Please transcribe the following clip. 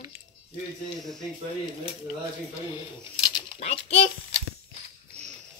You say the pink putty is missing, a lot of pink putty missing. Like this.